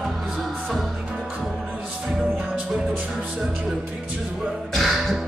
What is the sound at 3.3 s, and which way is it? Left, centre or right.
Music, centre.